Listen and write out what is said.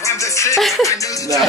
No.